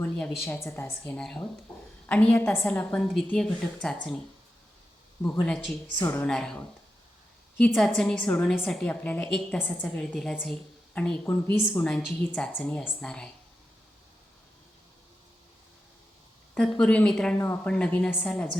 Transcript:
या विषयाचा तास घेणार आहोत आणि या तासाला आपण द्वितीय घटक चाचणी भूगोलाची सोडवणार आहोत. ही चाचणी सोडवण्यासाठी आपल्याला एक तासाचा वेळ दिला जाईल आणि एकूण 20 गुणांची ही चाचणी असणार आहे. तत्पूर्वी मित्रांनो, आपण नवीन असाल, अजून